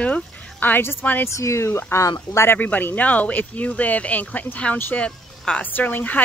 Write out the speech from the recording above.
I just wanted to let everybody know if you live in Clinton Township, Sterling Heights,